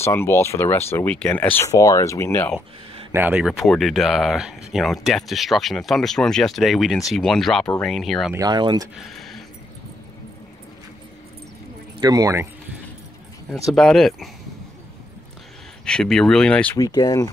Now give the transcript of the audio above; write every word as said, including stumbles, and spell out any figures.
Sunballs for the rest of the weekend, as far as we know. Now, they reported, uh, you know, death, destruction, and thunderstorms yesterday. We didn't see one drop of rain here on the island. Good morning. That's about it. Should be a really nice weekend.